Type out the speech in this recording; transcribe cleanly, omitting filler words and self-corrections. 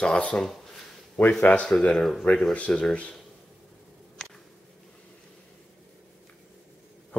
Awesome. Way faster than a regular scissors.